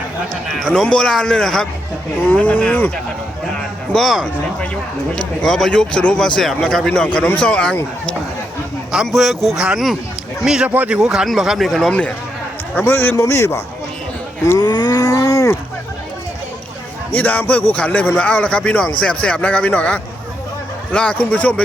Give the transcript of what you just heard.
ขนมโบราณเลยนะครับ จากขนมโบราณ บ่ เป็นประยุกต์ อ๋อประยุกต์สรุปว่าแสบนะครับพี่น้องขนมเส้าอัง อำเภอขุขันธ์มีเฉพาะที่ขุขันธ์บ่ครับนี่ขนมเนี่ย อำเภออื่นบ่มีบ่ นี่ตามอำเภอขุขันธ์เลยเพิ่นว่าเอาละครับพี่น้องแสบๆนะครับพี่น้องอะ ลาคุณผู้ชมไป